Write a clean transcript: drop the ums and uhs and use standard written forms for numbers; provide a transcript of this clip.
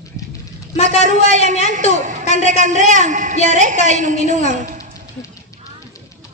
Makarua iami antu kanre-kanreang yareka inung-inungang.